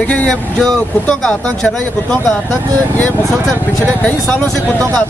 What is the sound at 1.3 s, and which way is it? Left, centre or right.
Speech, centre.